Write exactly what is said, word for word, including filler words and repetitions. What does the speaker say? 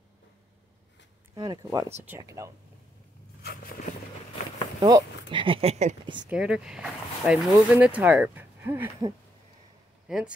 Annika wants to check it out. Oh, I scared her by moving the tarp. It's